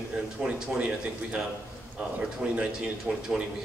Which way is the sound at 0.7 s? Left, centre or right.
Right.